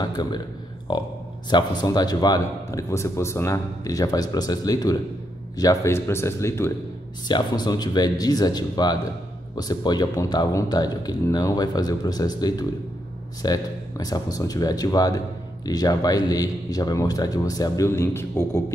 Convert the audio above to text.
Na câmera. Ó, se a função está ativada, na hora que você posicionar, ele já faz o processo de leitura. Já fez o processo de leitura. Se a função estiver desativada, você pode apontar à vontade, ó, que ele não vai fazer o processo de leitura, certo? Mas se a função estiver ativada, ele já vai ler e já vai mostrar que você abriu o link ou copiou.